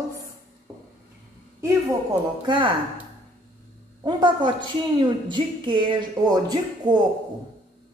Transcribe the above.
E vou colocar um pacotinho de queijo, ou de coco.